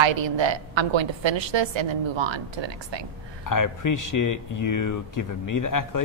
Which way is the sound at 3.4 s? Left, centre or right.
Left.